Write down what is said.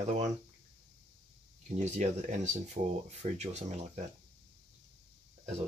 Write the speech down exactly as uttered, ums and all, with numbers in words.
Other one. You can use the other Anderson for a fridge or something like that. As I